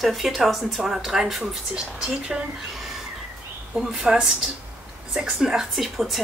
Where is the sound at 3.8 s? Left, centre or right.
Centre.